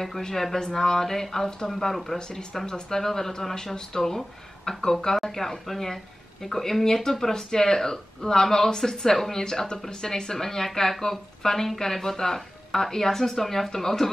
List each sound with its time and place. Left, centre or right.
0.2 s speech: centre
2.1 s speech: left